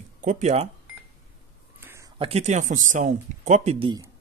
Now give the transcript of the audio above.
Copiar. Aqui tem a função copyd.